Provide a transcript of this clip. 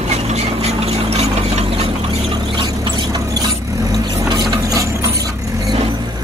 (no speech)